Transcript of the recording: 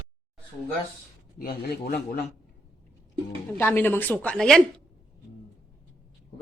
Hugas. Yan, dali, kulang, kulang. Ang dami namang suka na yan.